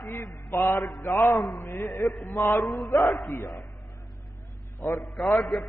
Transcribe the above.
की बारगाह में एक मारूजा किया और कहा कि।